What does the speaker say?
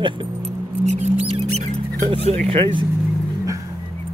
Is that crazy?